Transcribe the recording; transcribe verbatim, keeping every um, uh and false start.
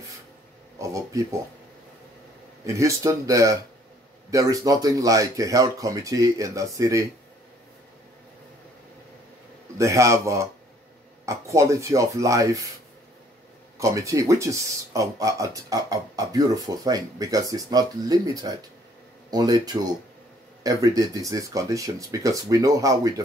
Of a people. In Houston, there, there is nothing like a health committee in the city. They have a, a quality of life committee, which is a, a, a, a beautiful thing because it's not limited only to everyday disease conditions, because we know how we